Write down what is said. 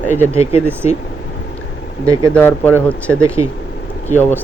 এই যে ঢেকে দিছি, ঢেকে দেওয়ার পরে হচ্ছে দেখি কি অবস্থা।